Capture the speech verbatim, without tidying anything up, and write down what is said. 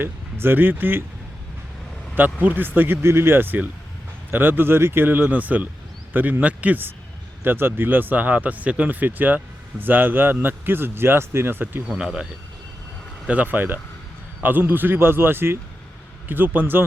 जरी ती तात्पुरती स्थगित दिलेली असेल, रद्द जरी केलेलं नसेल, तरी नक्कीच त्याचा दिलासा हा आता सेकंड फेजच्या जागा नक्कीच जास्त देण्यासाठी होणार आहे त्याचा फायदा. अजून दुसरी बाजू अशी की जो पंचावन्न.